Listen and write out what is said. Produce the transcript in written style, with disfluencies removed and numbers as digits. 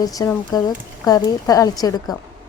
വെച്ച് നമുക്കത് കറി താളിച്ചെടുക്കാം.